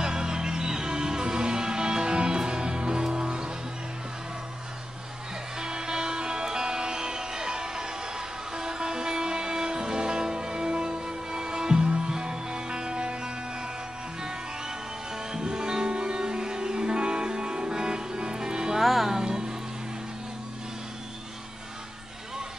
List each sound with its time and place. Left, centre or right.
0.0 s music: right
5.6 s music: right
15.3 s music: right
18.8 s music: centre
19.1 s music: right